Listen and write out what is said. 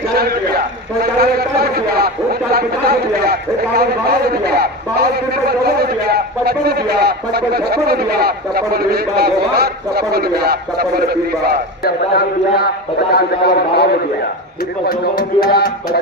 रुपया, 45 50 रुपया, 49 50 रुपया, 51 52 रुपया, 52 53 54 रुपया, 55 रुपया, 55 56 रुपया, 56 रुपया, 56 रुपया, 3 बार, 50 रुपया, 50 51 52 रुपया, 53 54 रुपया।